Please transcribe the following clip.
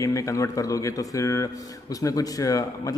में कन्वर्ट कर दोगे तो फिर उसमें कुछ मतलब।